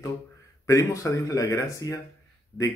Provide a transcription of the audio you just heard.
Pedimos a Dios la gracia de